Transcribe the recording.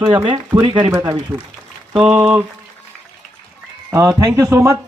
અમે પૂરી કરી બતાવીશું. તો thank you so much.